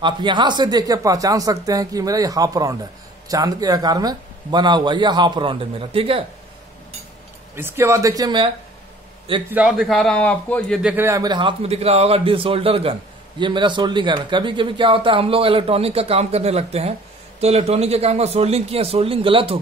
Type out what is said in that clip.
आप यहाँ से देख के पहचान सकते हैं कि मेरा ये हाफ राउंड है, चांद के आकार में बना हुआ ये हाफ राउंड है मेरा, ठीक है। इसके बाद देखिए मैं एक चीज और दिखा रहा हूं आपको, ये देख रहे हैं मेरे हाथ में दिख रहा होगा डिसोल्डर गन, ये मेरा सोल्डरिंग गन। कभी कभी क्या होता है, हम लोग इलेक्ट्रॉनिक का काम करने लगते हैं तो इलेक्ट्रॉनिक के काम का सोल्डरिंग किया, सोल्डरिंग गलत हो।